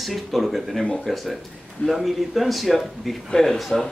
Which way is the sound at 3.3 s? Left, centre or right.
Centre.